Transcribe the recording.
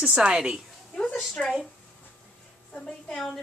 Society. He was a stray. Somebody found him.